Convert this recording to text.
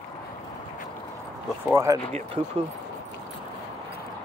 Before I had to get poo-poo.